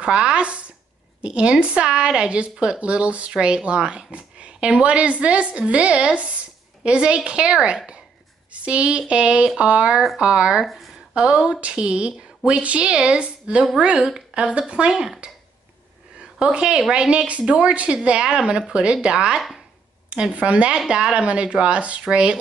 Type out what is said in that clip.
Across the inside, I just put little straight lines. And what is this? This is a carrot. C-A-R-R-O-T, which is the root of the plant. Okay, right next door to that, I'm going to put a dot. And from that dot, I'm going to draw a straight